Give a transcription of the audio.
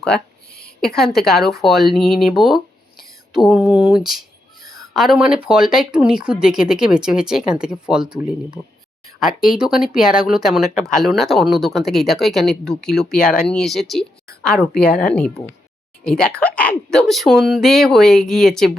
দোকান, এখান থেকে আরও ফল নিয়ে নেব, তরমুজ, আরও মানে ফলটা একটু নিখুঁত দেখে দেখে বেছে বেছে এখান থেকে ফল তুলে নেব। আর এই দোকানে পেয়ারাগুলো তেমন একটা ভালো না, তো অন্য দোকান থেকে এই দেখো এখানে 2 কিলো পেয়ারা নিয়ে এসেছি, আরও পেয়ারা নেব। এই দেখো একদম সন্ধে হয়ে গিয়েছে।